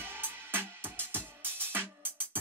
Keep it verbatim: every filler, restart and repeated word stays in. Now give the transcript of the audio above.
(no speech)